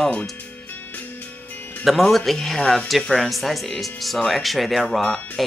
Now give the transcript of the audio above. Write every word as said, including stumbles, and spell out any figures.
Mold. The mold, they have different sizes, so actually there are